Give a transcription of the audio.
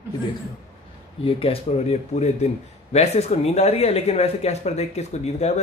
ये देख लो, ये कैस्पर और ये पूरे दिन, वैसे इसको नींद आ रही है लेकिन वैसे कैस्पर देख के इसको नींद गायब है।